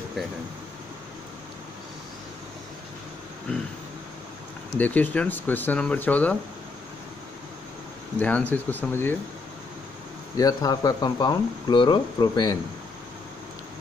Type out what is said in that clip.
सकते हैं। देखिए students, question number 14, ध्यान से इसको समझिए। यह था आपका कंपाउंड क्लोरोप्रोपेन।